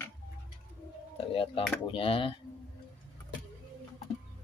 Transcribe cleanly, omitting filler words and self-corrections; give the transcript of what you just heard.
Kita lihat lampunya.